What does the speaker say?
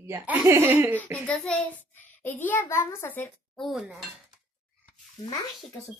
Ya. Entonces, hoy día vamos a hacer una mágica.